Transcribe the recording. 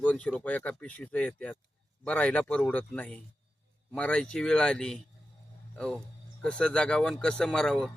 200 रुपये एका पिशवीचं येत्यात, भरायला परवडत नाही. मरायची वेळ आली. अहो, कसं जगावं आणि कसं मरावं.